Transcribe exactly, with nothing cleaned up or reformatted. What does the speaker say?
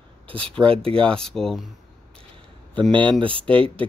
to spread the gospel. The man the state